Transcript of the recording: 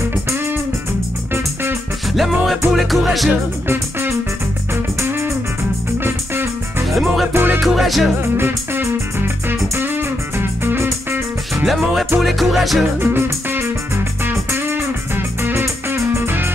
L'amour est pour les courageux. L'amour est pour les courageux. L'amour est pour les courageux.